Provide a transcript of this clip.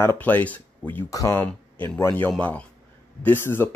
Not a place where you come and run your mouth. This is a